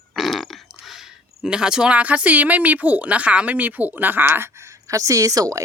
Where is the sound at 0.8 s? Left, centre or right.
Centre; by 5.6 s right.